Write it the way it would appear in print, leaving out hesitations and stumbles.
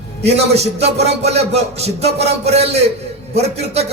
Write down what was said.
ಈ ನಮ್ಮ ಸಿದ್ಧ ಪರಂಪರೆಯಲ್ಲಿ ಬರ್ತಿರ್ತಕ್ಕ.